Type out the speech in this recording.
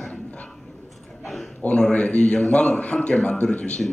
자리입니다. 오늘의 이 영광을 함께 만들어주신.